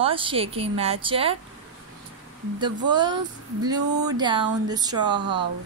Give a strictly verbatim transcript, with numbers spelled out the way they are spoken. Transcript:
Shaking machete, the wolf blew down the straw house.